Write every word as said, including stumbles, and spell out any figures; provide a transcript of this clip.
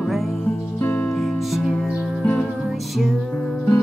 Rain, shoo, shoo.